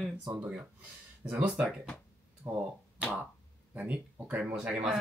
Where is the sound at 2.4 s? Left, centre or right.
Right.